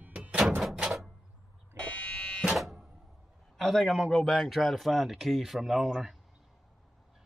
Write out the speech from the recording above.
I think I'm gonna go back and try to find the key from the owner.